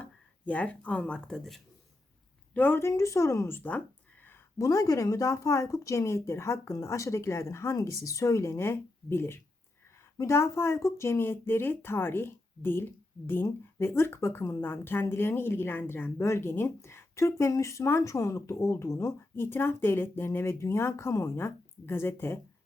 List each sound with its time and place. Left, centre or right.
0.0 s speech: left
2.5 s a woman's voice: left
2.8 s speech: left
4.5 s speech: left
7.8 s speech: left